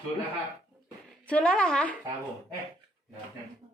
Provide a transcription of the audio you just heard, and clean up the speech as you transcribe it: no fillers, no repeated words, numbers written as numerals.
สุดแล้วครับ สุดแล้วเหรอคะ ครับผม เอ๊ะเดี๋ยวยัง